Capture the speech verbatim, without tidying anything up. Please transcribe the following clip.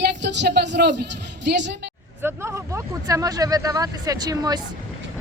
Jak to trzeba zrobić? Wierzymy. З одного боку, це може видаватися чимось.